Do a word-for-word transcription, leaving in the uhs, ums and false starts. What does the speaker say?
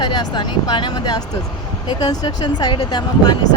असतो आणि पाण्यामध्ये असतोच. हे कन्स्ट्रक्शन साईड आहे, त्यामुळे पाणी.